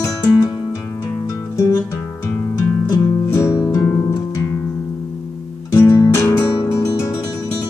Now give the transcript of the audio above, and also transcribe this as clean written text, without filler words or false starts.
(no speech)